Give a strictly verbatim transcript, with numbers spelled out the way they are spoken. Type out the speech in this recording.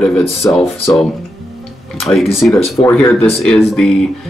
Of itself. So uh, you can see there's four here. This is the